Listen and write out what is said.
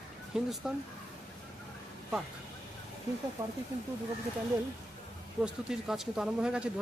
Hindustan park. Hindustan পার্কে কিন্তু দুর্গাপুজো প্যান্ডেল প্রস্তুতির কাজ কিন্তু আরম্ভ হয়ে গেছে।